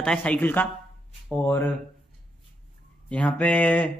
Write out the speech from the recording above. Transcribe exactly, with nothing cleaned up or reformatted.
है साइकिल का। और यहाँ पे।